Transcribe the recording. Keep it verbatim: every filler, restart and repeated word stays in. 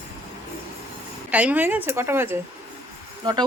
Time হয়ে গেছে, কটা বাজে? নটা।